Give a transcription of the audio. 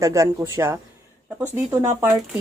Dagan ko siya. Tapos dito na parte.